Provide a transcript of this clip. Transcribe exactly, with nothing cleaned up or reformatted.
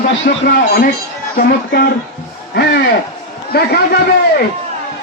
দর্শকরা অনেক চমৎকার। হ্যাঁ, দেখা যাবে।